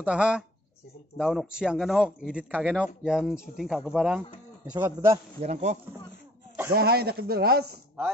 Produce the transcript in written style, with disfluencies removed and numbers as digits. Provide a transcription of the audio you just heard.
Taha. Da·o nokchi anggenok, edit ka·genok, ian shooting ka·giparang. Mesokatboda, iarangko. De, hai, dakgipa Ras.